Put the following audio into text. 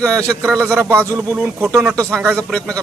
शेतकऱ्याला जरा बाजूला बोलवून खोटं नटं सांगायचा प्रयत्न.